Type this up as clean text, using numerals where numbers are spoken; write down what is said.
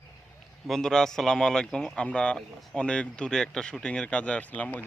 বন্ধুরা আসসালামু আলাইকুম। আমরা অনেক দূরে একটা শুটিংয়ের কাজে আসছিলাম। ওই।